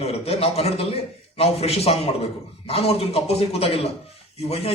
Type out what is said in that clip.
ಇರುತ್ತೆ. ನಾವು ಕನ್ನಡದಲ್ಲಿ ನಾವು ಫ್ರೆಶ್ ಸಾಂಗ್ ಮಾಡಬೇಕು. ನಾನು ಅರ್ಜುನ್ ಕಂಪೋಸಿಂಗ್ ಕೂತಾಗಿಲ್ಲ. ಈ ವಯ್ಯ.